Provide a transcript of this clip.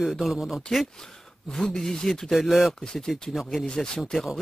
Dans le monde entier. Vous me disiez tout à l'heure que c'était une organisation terroriste.